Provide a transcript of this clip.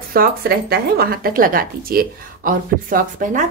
Socks रहता है वहां तक लगा दीजिए। और फिर सॉक्स पहना।